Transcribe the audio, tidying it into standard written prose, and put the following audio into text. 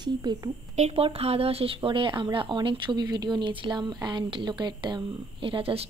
পেটু। এরপর খাওয়া দাওয়া শেষ করে আমরা অনেক ছবি ভিডিও নিয়েছিলাম and look at them, এরা জাস্ট।